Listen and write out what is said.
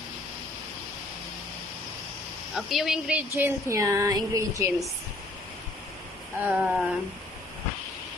Okay, yung ingredient niya, ingredients.